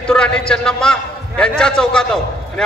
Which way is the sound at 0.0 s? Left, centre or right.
Centre.